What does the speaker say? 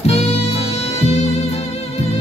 (no speech)